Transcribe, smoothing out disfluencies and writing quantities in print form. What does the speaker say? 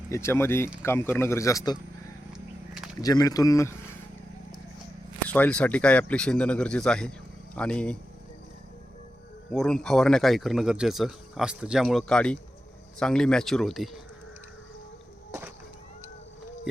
याच्यामध्ये काम करणं गरजेचं असतं. जमिनीतून सॉईलसाठी काय ॲप्लिकेशन देणं गरजेचं आहे आणि वरून फवारण्या काही करणं गरजेचं असतं, ज्यामुळं काडी चांगली मॅच्युअर होती.